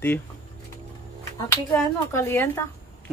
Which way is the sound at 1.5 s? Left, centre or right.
Centre.